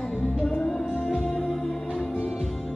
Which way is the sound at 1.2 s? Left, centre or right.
Centre.